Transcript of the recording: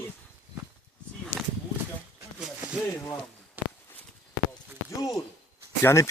7, 8. Де главний? Юр! Я не.